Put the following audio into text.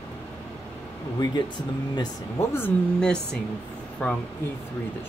We get to the missing. What was missing from E3 that